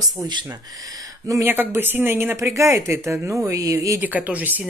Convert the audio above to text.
Слышно. Ну, меня как бы сильно не напрягает это, ну и Эдика тоже сильно.